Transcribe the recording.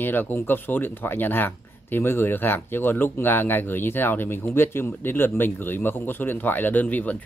Như là cung cấp số điện thoại nhận hàng thì mới gửi được hàng, chứ còn lúc ngài gửi như thế nào thì mình không biết, chứ đến lượt mình gửi mà không có số điện thoại là đơn vị vận chuyển.